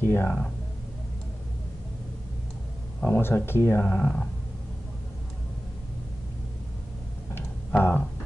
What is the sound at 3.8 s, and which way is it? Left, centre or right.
Speech, centre.